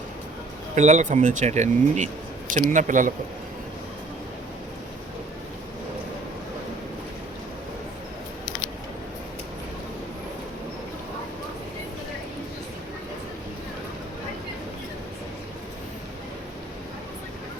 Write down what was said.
పిల్లలకు సంబంధించినవి అన్ని, చిన్న పిల్లలకు.